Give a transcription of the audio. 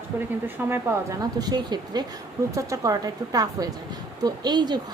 করে কিন্তু সময় পাওয়া যায় না, তো সেই ক্ষেত্রে রূপচর্চা করাটা একটু টাফ হয়ে যায়। তো এই যে